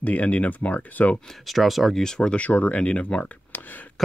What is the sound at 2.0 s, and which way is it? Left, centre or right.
Speech, centre.